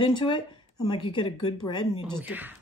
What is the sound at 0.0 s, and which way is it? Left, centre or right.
Speech, centre.